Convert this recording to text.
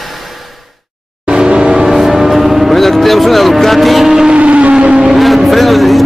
Bueno, aquí tenemos una Ducati, frenos de disco.